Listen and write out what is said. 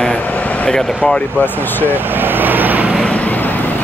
They got the party bus and shit.